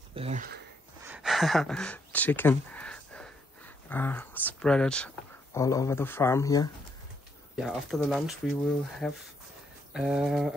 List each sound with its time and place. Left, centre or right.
0.1 s speech: centre
1.0 s speech: centre